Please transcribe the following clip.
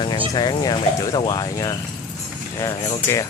Đang ăn sáng nha, mày chửi tao hoài nha. Nha, nha con kia.